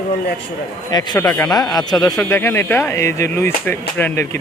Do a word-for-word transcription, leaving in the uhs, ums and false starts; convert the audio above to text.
একশো টাকা। একশো টাকা না? আচ্ছা দর্শক দেখেন, এটা এই যে লুইস ব্র্যান্ডের কিন্তু।